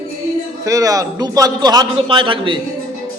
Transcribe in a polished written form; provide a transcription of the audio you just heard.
সেরা দু পা, দুটো হাত দুটো পায়ে থাকবে।